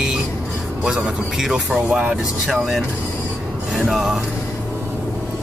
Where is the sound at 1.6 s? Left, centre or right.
Centre.